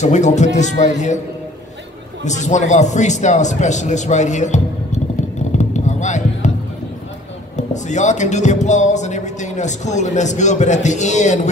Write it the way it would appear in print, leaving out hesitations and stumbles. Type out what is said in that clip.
So we're going to put this right here. This is one of our freestyle specialists right here. All right. So y'all can do the applause and everything that's cool and that's good, but at the end,